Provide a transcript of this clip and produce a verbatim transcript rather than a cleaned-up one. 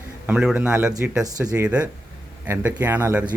നമ്മളിവിടുന്ന് allergy test ചെയ്ത് എന്തൊക്കെയാണ് allergy.